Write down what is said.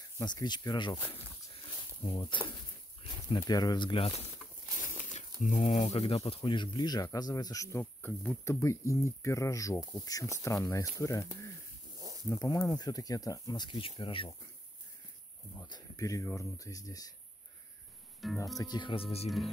Москвич-пирожок. Вот. На первый взгляд. Но когда подходишь ближе, оказывается, что как будто бы и не пирожок. В общем, странная история. Но, по-моему, все-таки это москвич-пирожок. Вот, перевернутый здесь. Да, в таких развозили.